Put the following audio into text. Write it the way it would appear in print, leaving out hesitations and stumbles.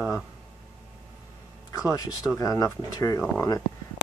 Clutch has still got enough material on it.